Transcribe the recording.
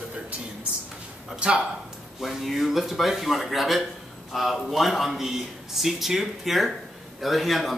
The 13s up top. When you lift a bike, you want to grab it, one on the seat tube here, the other hand on